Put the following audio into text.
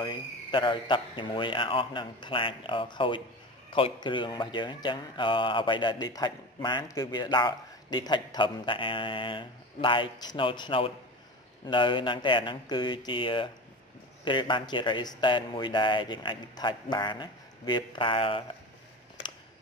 ត្រូវទឹកជាមួយអាអស់ហ្នឹងខ្លាចខូចគ្រឿងរបស់យើងអញ្ចឹងអ្វីដែល detect បានគឺវាដល់ detect ត្រឹមតែអាដែកឆ្នោតឆ្នោតនៅហ្នឹងតែអាហ្នឹងគឺជាប្រៀបបានជា resistance មួយដែលយើងអាច detect បានណាវាប្រើ។